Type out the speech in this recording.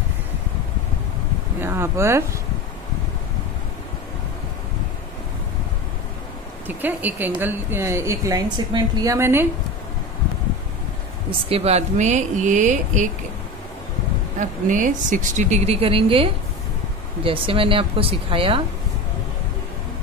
यहाँ पर, ठीक है, एक एंगल, एक लाइन सेगमेंट लिया मैंने। इसके बाद में ये एक अपने 60 डिग्री करेंगे जैसे मैंने आपको सिखाया।